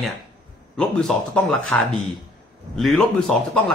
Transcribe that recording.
เนี่ย รถมือสองจะต้องราคาดี หรือรถมือสองจะต้อง